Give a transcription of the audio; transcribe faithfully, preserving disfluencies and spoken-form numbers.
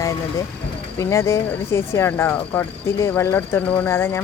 പിന്നെ അത് ഒരു ചേച്ചി കണ്ടോ, കുടത്തിൽ വെള്ളം എടുത്തുകൊണ്ട് പോകണം. അതാ ഞാൻ.